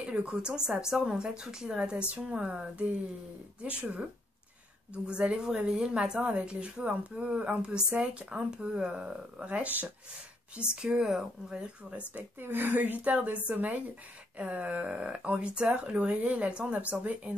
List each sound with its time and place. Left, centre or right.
0.0 s speech: centre
10.7 s speech: centre
12.1 s speech: right